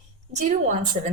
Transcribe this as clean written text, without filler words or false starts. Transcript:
017।